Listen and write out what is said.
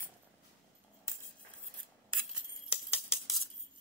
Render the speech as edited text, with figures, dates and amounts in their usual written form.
(no speech)